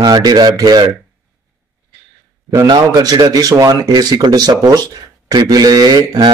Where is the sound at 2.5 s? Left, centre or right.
Right.